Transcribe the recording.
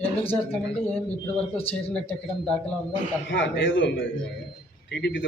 ఎందుకు చేస్తామండి? ఏం ఇప్పటి వరకు చేరినట్టు ఎక్కడ దాఖలా ఉందా? లేదు, టీడీపీ.